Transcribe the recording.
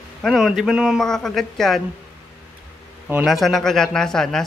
Ano, hindi mo naman makakagat yan. Oh, nasaan ang kagat? Nasaan?